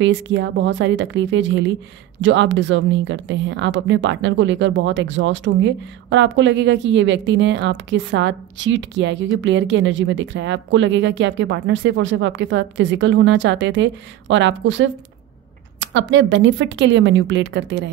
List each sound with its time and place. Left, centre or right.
0.0 s speech: right